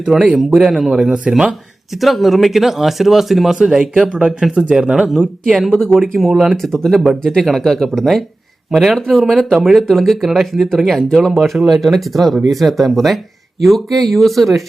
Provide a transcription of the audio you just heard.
ചിത്രമാണ് എമ്പുരാൻ എന്ന് പറയുന്ന സിനിമ. ചിത്രം നിർമ്മിക്കുന്ന ആശീർവാദ് സിനിമാസ് ലൈക്ക പ്രൊഡക്ഷൻസും ചേർന്നാണ്. 150 കോടിക്ക് മുകളിലാണ് ചിത്രത്തിന്റെ ബഡ്ജറ്റ് കണക്കാക്കപ്പെടുന്നത്. മലയാളത്തിന് പുറമെ തമിഴ്, തെലുങ്ക്, കന്നഡ, ഹിന്ദി തുടങ്ങിയ അഞ്ചോളം ഭാഷകളിലായിട്ടാണ് ചിത്രം റിലീസിനെത്താൻ പോകുന്നത്. UK, US, Russia.